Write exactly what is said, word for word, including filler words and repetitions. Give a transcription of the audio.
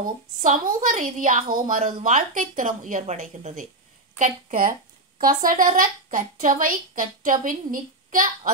சமூக ரீதியாகவும் அவரது வாழ்க்கை தரம் உயர்வடைகின்றது. கற்க கசடறக் கற்றவை கற்றபின் நிற்க.